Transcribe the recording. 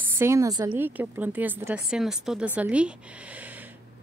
Cenas ali, que eu plantei as dracenas todas ali.